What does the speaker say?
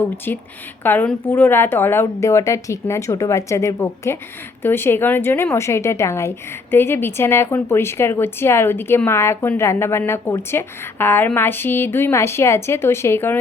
উচিত, কারণ পুরো রাত অল আউট দেওয়াটা ঠিক না ছোটো বাচ্চাদের পক্ষে। তো সেই কারণের জন্যই মশারিটা টাঙাই। তো এই যে বিছানা এখন পরিষ্কার করছি, আর ওদিকে মা এখন রান্নাবান্না করছে, আর মাসি, দুই মাসি আছে, তো সেই কারণে।